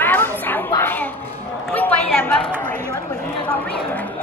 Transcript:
Ba bức xạo hoài à. Biết quay làm ba bị bánh bị như con biết.